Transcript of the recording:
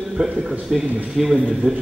Practically speaking, a few individuals.